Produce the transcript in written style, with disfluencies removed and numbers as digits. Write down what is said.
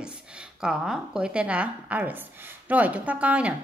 Có, cô ấy tên là Iris. Rồi chúng ta coi nè.